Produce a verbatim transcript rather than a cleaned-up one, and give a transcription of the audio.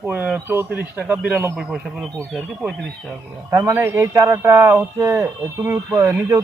চৌত্রিশ টাকা বিরানব্বই পয়সা করে পড়ছে আর কি, পঁয়ত্রিশ টাকা করে। তার মানে এই চারাটা হচ্ছে তুমি উৎপ- নিজে।